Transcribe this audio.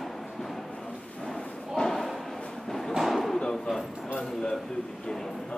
Uudalta vanhille Pyynikin.